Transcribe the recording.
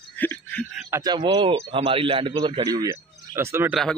अच्छा, वो हमारी लैंड क्रूजर खड़ी हुई है, रास्ते में ट्रैफिक।